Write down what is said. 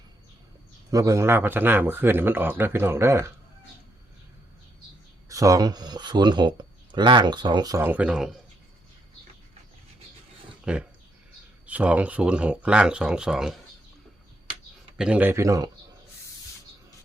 มาเบิ่งลาวพัฒนาเมื่อคืนนี่มันออกเด้อพี่น้องเด้อ206ล่าง22พี่น้อง นี่206ล่าง22เป็นยังไงพี่น้อง